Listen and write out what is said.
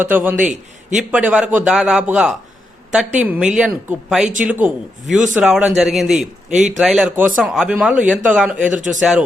ఉంది. ఇప్పటి వరకు దాదాపుగా 30 మిలియన్ పై చిలుకు వ్యూస్ రావడం జరిగింది. ఈ ట్రైలర్ కోసం అభిమానులు ఎంతగానో ఎదురు చూశారు.